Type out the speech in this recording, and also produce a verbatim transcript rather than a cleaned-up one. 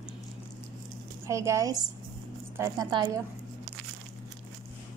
Okay guys, start na tayo.